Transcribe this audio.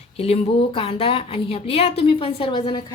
हे लिंबू, कांदा आणि हे आपली. या तुम्ही पण सर्वजण खा.